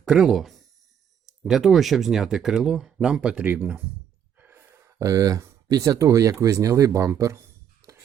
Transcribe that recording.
Крило. Для того, щоб зняти крило, нам потрібно. Після того, як ви зняли бампер,